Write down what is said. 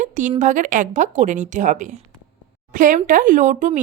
3 ভাগের 1 ভাগ করে নিতে হবে। ফ্লেমটা লো টু